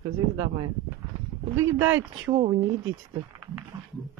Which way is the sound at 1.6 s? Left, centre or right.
Centre.